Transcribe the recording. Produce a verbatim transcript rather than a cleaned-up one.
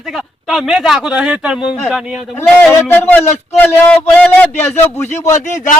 તમે જ આખો દાડો ખેતરમાં ઊંચા નહીં આવતા. હું એટલે તો કહું ખેતરમાં લચકો લેવો પડે લે, ભેંસો ભૂસી બોધી. જા.